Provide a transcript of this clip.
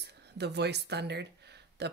The voice thundered. The